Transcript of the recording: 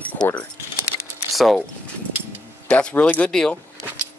quarter. So that's a really good deal.